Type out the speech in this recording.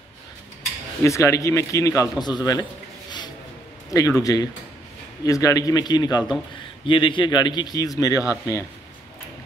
इस गाड़ी की मैं की निकालता हूँ सबसे पहले, एक मिनट रुक जाइए। इस गाड़ी की मैं की निकालता हूँ। ये देखिए गाड़ी की कीज़ मेरे हाथ में है।